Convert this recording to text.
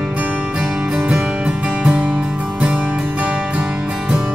(no speech)